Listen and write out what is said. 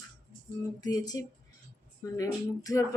মুখ ধুয়েছি, মানে মুখ ধোয়ার।